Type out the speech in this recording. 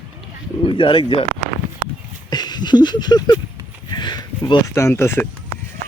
ওই যে আরেকজন বস্তা আনতেছে।